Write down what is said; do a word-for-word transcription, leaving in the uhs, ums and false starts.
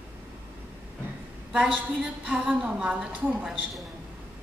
Beispiele paranormale Tonbandstimmen.